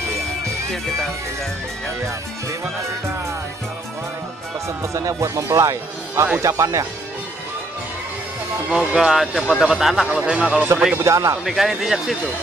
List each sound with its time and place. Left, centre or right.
4.6 s speech: right
8.6 s speech: centre
10.0 s speech: centre
11.0 s speech: right
11.4 s speech: centre